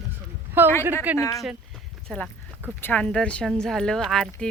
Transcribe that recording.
हो, उघड कनेक्शन. चला, खूप छान दर्शन झालं, आरती.